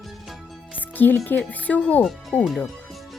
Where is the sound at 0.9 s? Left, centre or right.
Left.